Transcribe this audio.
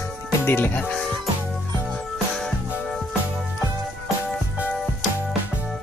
เป็นดินเลยฮะ